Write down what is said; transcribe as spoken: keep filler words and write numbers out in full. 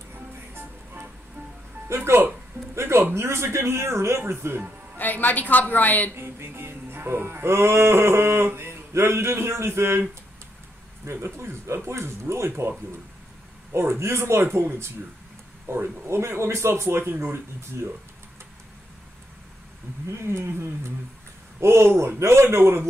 They've got, they've got music in here and everything. Hey, it might be copyrighted. Oh. Uh, yeah, you didn't hear anything. Man, that place is, that place is really popular. All right, these are my opponents here. All right, let me let me stop selecting and go to IKEA. All right, now I know what I'm